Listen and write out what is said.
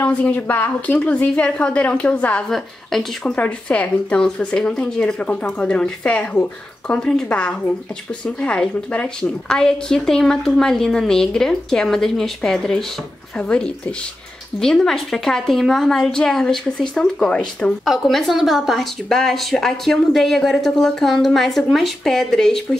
Caldeirãozinho de barro, que inclusive era o caldeirão que eu usava antes de comprar o de ferro. Então, se vocês não têm dinheiro pra comprar um caldeirão de ferro, comprem de barro. É tipo R$ 5, muito baratinho. Aí aqui tem uma turmalina negra, que é uma das minhas pedras favoritas. Vindo mais pra cá, tem o meu armário de ervas que vocês tanto gostam. Ó, começando pela parte de baixo, aqui eu mudei e agora eu tô colocando mais algumas pedras, porque